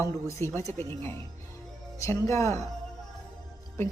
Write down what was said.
องดูซิว่าจะเป็นยังไง ฉันก็ เป็น